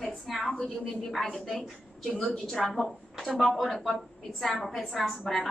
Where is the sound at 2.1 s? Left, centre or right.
Centre.